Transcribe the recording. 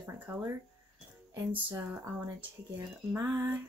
Different color. And so I wanted to give my